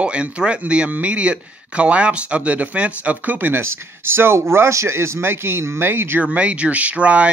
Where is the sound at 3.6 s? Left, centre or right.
Right.